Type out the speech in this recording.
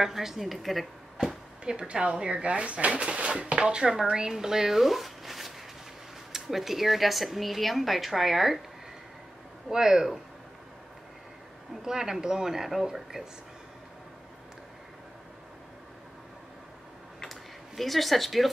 I just need to get a paper towel here, guys. Sorry. Ultramarine blue with the iridescent medium by TriArt. Whoa. I'm glad I'm blowing that over because these are such beautiful